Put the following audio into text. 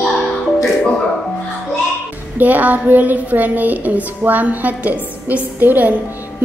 They are really friendly and warm-hearted with students.